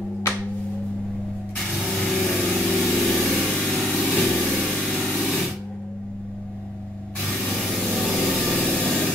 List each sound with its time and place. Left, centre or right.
1.8 s vehicle: centre
5.1 s spray: centre
7.2 s spray: centre
8.7 s vehicle: centre